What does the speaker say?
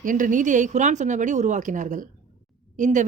என்று நீதியை குரான் சொன்னபடி உருவாக்கினார்கள். இந்த.